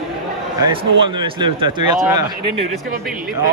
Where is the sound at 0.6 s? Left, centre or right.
Centre.